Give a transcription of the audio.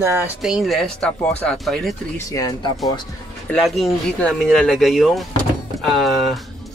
Na stainless, tapos toiletries yan. Tapos laging dito namin nilalagay yung